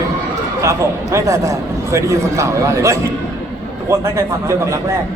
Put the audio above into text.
ครับผม ไม่แต่เคยได้ยินคนกล่าวไว้ว่าอะไร เฮ้ยทุกคนตั้งใจฟัง เกี่ยวกับรักแรก